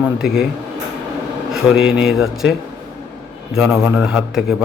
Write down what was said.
প্রধানমন্ত্রীকে সরিয়ে নিয়ে যাচ্ছে জনগণের হাত থেকে।